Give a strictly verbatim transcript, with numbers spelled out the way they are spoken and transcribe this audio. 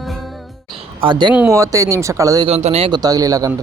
ಅದೆಂಗೆ ಮೂವತ್ತೈದು ನಿಮಿಷ ಕಳೆದೋಯ್ತು ಅಂತಲೇ ಗೊತ್ತಾಗಲಿಲ್ಲ ಕಣ್ರಿ.